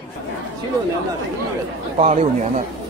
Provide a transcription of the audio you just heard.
76年的11月。 86年的。